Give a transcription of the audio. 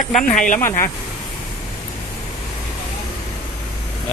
Đánh hay lắm anh hả?